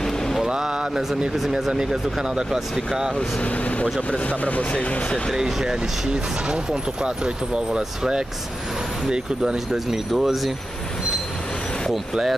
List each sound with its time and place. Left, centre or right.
1.5 s speech: right
3.4 s speech: left
4.7 s speech: left
5.3 s speech: centre
9.8 s speech: centre
11.9 s speech: centre